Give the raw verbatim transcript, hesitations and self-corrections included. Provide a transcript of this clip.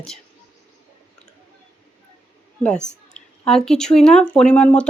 ব্যাস, আর কিছুই না, পরিমাণ মতো।